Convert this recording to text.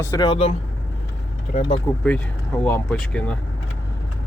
Рядом. Треба купити лампочки на.